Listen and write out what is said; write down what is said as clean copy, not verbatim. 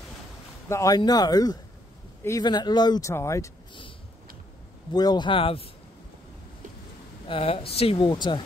that I know, even at low tide, will have seawater.